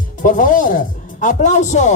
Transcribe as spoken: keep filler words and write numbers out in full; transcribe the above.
Por favor, aplauso.